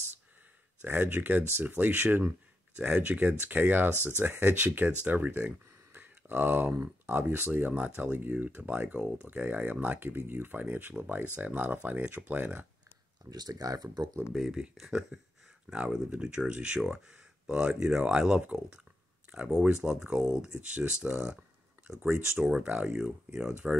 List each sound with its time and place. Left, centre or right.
0.8 s speech: right
5.9 s a sound: right
7.1 s speech: right
13.2 s speech: right
14.3 s speech: centre
15.7 s speech: centre
22.7 s speech: centre